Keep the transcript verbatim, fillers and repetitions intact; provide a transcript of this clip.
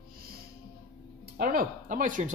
I don't know. I might stream.